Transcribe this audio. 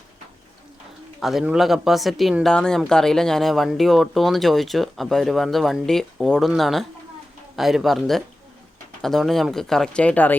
അതിനുള്ള കപ്പാസിറ്റി ഉണ്ടായെന്ന് നമുക്കറിയില്ല. ഞാൻ വണ്ടി ഓട്ടുമോയെന്ന് ചോദിച്ചു. അപ്പോൾ അവർ പറഞ്ഞത് വണ്ടി ഓടുമെന്നാണ് അവർ പറഞ്ഞത്. അതുകൊണ്ട് നമുക്ക് കറക്റ്റായിട്ട് അറിയില്ല.